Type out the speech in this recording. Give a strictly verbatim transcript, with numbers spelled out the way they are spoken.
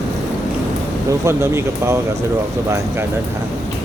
ทุกคนต้องมีกระเป๋าก็สะดวกสบายการเดินทาง.